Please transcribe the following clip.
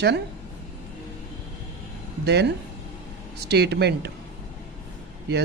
Then statement.